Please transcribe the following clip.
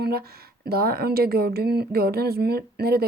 Daha önce gördünüz mü? Nerede?